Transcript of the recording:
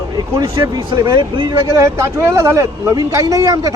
1920 हे ब्रिज वगैरे हे त्याच वेळेला झालेत, नवीन काही नाही आहे आमच्या.